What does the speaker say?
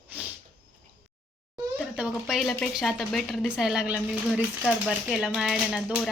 तर आता बघा, पहिल्यापेक्षा आता बेटर दिसायला लागला. मी घरीच कारभार केला माझ्या ना दोरा.